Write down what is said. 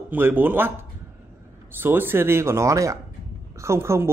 14W. Số series của nó đây ạ, 004.